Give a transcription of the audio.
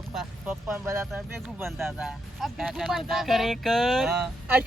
પપ્પા ને બધા તમે ભેગું બનતા હતા. આ ભેગું બનતા કાકા બધા. ખરેખર. હા. આ.